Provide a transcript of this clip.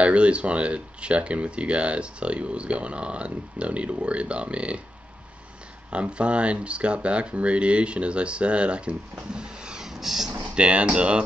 I really just wanted to check in with you guys, tell you what was going on. No need to worry about me. I'm fine. Just got back from radiation. As I said, I can stand up.